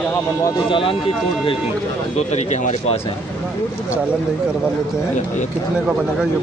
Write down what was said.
यहाँ बनवा दो चालान की कोर्ट भेज दूँ, दो तरीके हमारे पास हैं। चालान नहीं करवा लेते हैं, कितने का बनेगा ये?